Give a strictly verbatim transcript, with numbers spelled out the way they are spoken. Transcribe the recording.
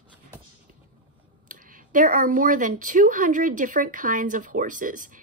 There are more than two hundred different kinds of horses.